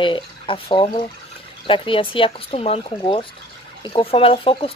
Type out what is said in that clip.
A fórmula, para a criança ir acostumando com o gosto. E conforme ela for